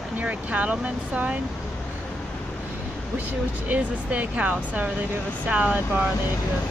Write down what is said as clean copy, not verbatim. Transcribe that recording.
Near a cattleman sign, which is a steakhouse. However, they do have a salad bar, they do have